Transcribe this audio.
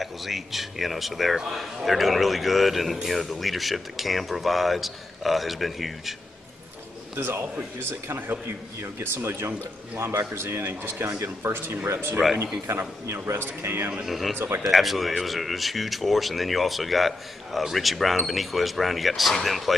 Tackles each, you know, so they're doing really good, and you know the leadership that Cam provides has been huge. Does it kind of help you, you know, get some of those young linebackers in and just kind of get them first team reps, you know, when you can kind of, you know, rest a Cam and stuff like that? Absolutely, it was huge for us, and then you also got Richie Brown and Beniquez Brown. You got to see them play.